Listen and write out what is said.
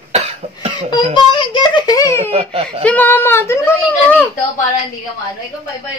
Ang pangit kasi. Si Mama, dun ka Tumingin ka dito para hindi ka maano. Ikaw ba iba?